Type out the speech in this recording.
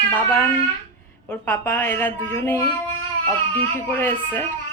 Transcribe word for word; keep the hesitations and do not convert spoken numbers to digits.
বাবান, ওর পাপা, এরা দুজনেই of duty করে এসছে।